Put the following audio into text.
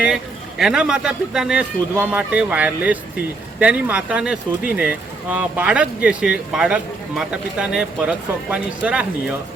એના માતા પિતાને શોધવા માટે વાયરલેસથી તેની માતાને શોધીને બાળક જે છે, બાળક માતા પિતાને પરત સોંપવાની સરાહનીય.